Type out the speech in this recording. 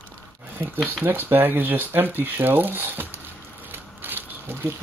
I think this next bag is just empty shells. So we'll get